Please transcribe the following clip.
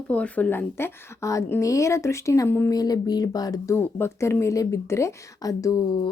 Powerful ಅಂತೆ. ನೇರ ದೃಷ್ಟಿ ನಮ್ಮ ಮೇಲೆ ಬೀಳಬಾರ್ದು, ಭಕ್ತರ ಮೇಲೆ ಬಿದ್ದರೆ ಅದು.